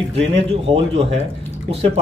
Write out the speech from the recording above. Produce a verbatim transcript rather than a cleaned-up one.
Drainage whole जो है उससे।